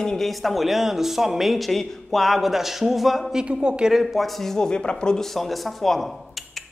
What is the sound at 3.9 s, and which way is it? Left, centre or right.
Speech, centre.